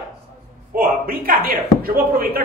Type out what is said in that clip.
Porra, brincadeira. Já vou aproveitar.